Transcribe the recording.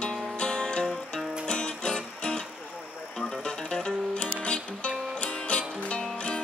(no speech)